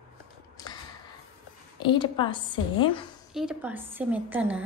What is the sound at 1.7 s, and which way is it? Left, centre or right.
A woman's voice, centre.